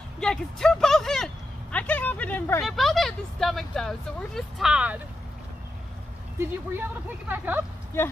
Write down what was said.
Yeah, because two both hit. I can't help it didn't break. They both hit the stomach though, so we're just tied. Were you able to pick it back up? Yeah.